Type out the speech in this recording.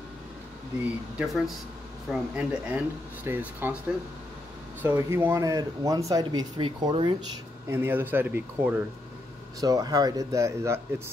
The difference from end to end stays constant. So he wanted one side to be 3/4 inch and the other side to be quarter. So how I did that is it's